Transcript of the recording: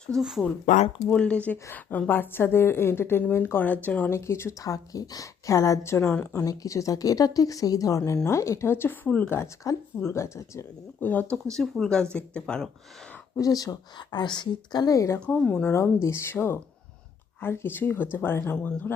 শুধু ফুল। পার্ক বললে যে বাচ্চাদের এন্টারটেনমেন্ট করার জন্য অনেক কিছু থাকে, খেলার জন্য অনেক কিছু থাকে, এটা ঠিক সেই ধরনের নয়। এটা হচ্ছে ফুল গাছ, খালি ফুল গাছ আছে, যত খুশি ফুল গাছ দেখতে পারো, বুঝেছো? আর শীতকালে এরকম মনোরম দৃশ্য আর কিছুই হতে পারে না বন্ধুরা।